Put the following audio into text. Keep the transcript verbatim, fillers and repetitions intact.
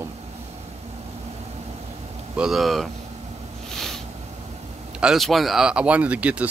But uh, I just wanted I, I wanted to get this.